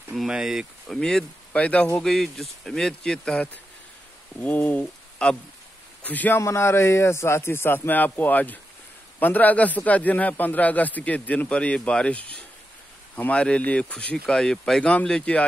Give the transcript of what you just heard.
में एक उम्मीद पैदा हो गई, जिस उम्मीद के तहत वो अब खुशियां मना रहे हैं। साथ ही साथ मैं आपको आज 15 अगस्त का दिन है, 15 अगस्त के दिन पर ये बारिश हमारे लिए खुशी का ये पैगाम लेके।